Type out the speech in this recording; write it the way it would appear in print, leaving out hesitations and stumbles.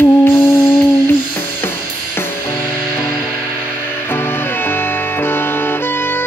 (no speech)